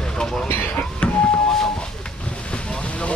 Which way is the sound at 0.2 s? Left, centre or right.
Centre.